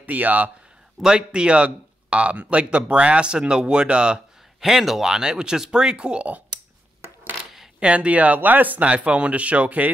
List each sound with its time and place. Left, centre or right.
0.0 s speech: right
1.0 s speech: centre
4.6 s speech: centre; by 6.4 s right
7.8 s speech: right